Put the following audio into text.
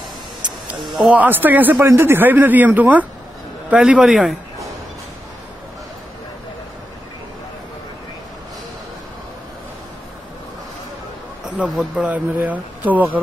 और आज तक ऐसे परिंदे दिखाई भी नहीं दिए हम तुम्हें, पहली बार ही आए। अल्लाह बहुत बड़ा है मेरे यार, तौबा करो।